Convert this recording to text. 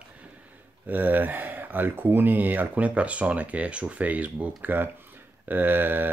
Alcune persone che su Facebook